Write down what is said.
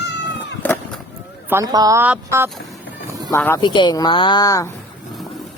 Front pop มาครับพี่เก่งมา